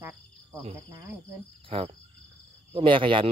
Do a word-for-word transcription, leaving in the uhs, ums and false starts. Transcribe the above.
ตัดออกจากนาให้เพิ่น ครับ ก็แม่ขยัน